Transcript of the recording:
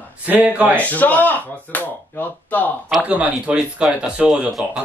正解。さすが。やった。悪魔に取り憑かれた少女と。